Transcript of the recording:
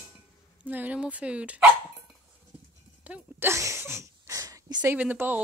No, no more food. Don't. You're saving the bowl.